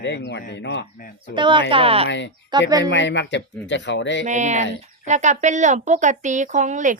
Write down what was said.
ได้งวดนี้เนาะ แม่น สูตร แต่ว่า ใหม่ลองใหม่ ก็เป็น เฮ็ดใหม่ๆมักจะเข้าได้ แม่น ไม่ได้ แล้วก็เป็นเรื่องปกติของเลข